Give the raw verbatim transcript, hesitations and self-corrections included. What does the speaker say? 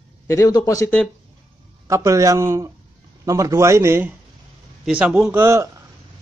Jadi untuk positif kabel yang nomor dua ini disambung ke.